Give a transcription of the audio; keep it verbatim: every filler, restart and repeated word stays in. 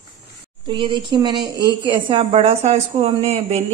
तो ये देखिए मैंने एक ऐसा बड़ा सा इसको हमने बेल।